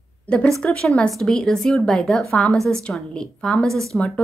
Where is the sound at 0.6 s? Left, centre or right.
Centre.